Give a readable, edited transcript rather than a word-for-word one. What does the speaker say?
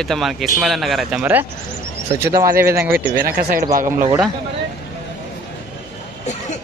అయితే మనకి ఇస్మాయిల్ అన్న గారు అయితే మరి. సో చూద్దాం అదే విధంగా వీటి వెనక సైడ్ భాగంలో కూడా.